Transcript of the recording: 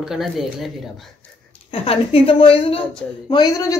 करना देख लें फिर अब। नहीं तो मोइज़। अच्छा जी। मोइज़।